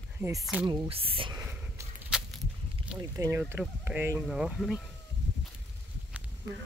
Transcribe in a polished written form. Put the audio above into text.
Esse mousse. Ali tem outro pé enorme.